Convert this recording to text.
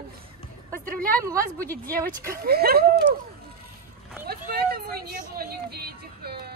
Поздравляем, у вас будет девочка. Вот поэтому и не было нигде этих.